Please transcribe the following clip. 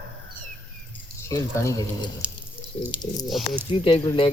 Shell ઘણી બધી છે. આ તો ચી ટાઈપ.